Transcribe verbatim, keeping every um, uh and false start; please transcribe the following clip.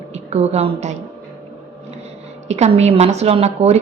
ఎక్కువగా ఉంటాయి. ఇక మీ మనసులో ఉన్న కోరిక.